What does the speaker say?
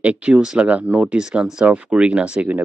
accused laga notice khan serve kuri kena ase koina.